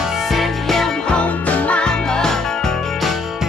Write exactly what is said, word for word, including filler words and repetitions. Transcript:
Send him home to mama.